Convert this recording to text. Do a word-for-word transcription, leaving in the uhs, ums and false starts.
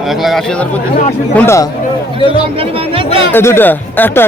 এক লাখ আশি হাজার। কোনটা? এই দুইটা একটা।